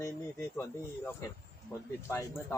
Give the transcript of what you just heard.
นี่ที่ส่วนที่เราเก็บผลผลิตไปเมื่อตอน